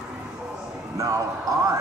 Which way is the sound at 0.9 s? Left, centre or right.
Right.